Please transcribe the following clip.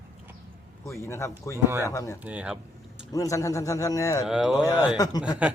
คุยนะครับคุยนะครับเนี่ย นี่ครับ เงินสั้นสั้นสั้นสั้นเนี่ย เออเว้ย